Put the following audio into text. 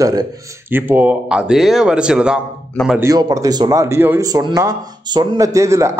இப்போது அதே வரிசையில் தான் நம்ம லியோ படத்தை சொல்லலாம். லியோவையும் சொன்ன தேதியில்.